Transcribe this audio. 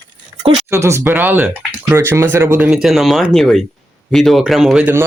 Що дозбирали? Коротше, ми зараз будемо йти на Магнієвий. Відео окремо вийде.